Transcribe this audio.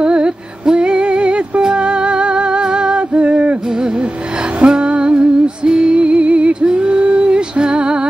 With brotherhood from sea to shining.